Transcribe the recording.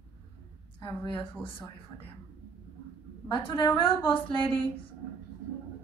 I really feel sorry for them. But to the real boss ladies,